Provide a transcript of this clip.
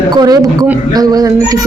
കുറേ ബുക്കും അതുപോലെ തന്നെ.